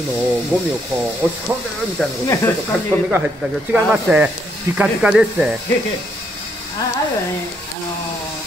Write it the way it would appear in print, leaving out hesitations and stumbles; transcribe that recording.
のをゴミをこう押し込んでるみたいなことちょっと書き込みが入ってたけど、違いますね。ピカピカですね。あれはね、